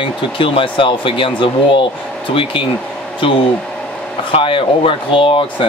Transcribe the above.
To kill myself against the wall, tweaking to higher overclocks.